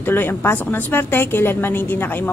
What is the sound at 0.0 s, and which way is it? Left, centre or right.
A woman's voice, left.